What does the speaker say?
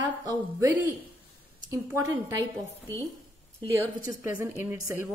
Have a very important type of the layer which is present in its cell.